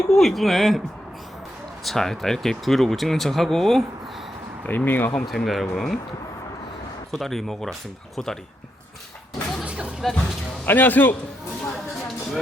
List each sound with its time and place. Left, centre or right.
0.1 s speech: centre
1.8 s speech: centre
4.6 s speech: left
5.2 s speech: centre
7.1 s speech: centre
10.0 s speech: centre
10.7 s speech: left